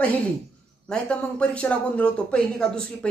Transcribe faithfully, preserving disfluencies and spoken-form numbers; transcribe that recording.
पहिली. नाही तर मग परीक्षेला गोंधळ होतो, पहिली का दुसरी.